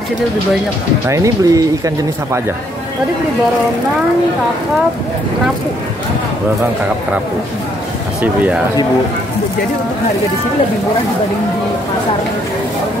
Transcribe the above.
Sini lebih banyak. Nah, ini beli ikan jenis apa aja? Tadi beli baronang, kakap, kerapu. Baronang, kakap, kerapu. Kasih Bu ya. Kasih Bu. Jadi untuk harga di sini lebih murah dibanding di pasar.